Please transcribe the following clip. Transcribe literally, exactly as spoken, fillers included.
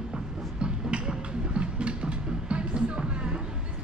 I'm so mad.